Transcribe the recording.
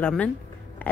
من.